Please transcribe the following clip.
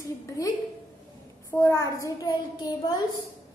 Brick, 4 RJ12 cables,